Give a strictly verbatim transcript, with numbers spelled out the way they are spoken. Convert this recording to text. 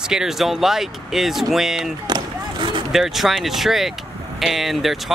Skaters don't like is when they're trying to trick and they're